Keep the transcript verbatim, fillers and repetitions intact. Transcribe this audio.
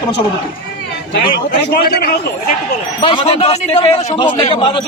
সভাপতি। আমাদের দশ থেকে দশ থেকে বারো।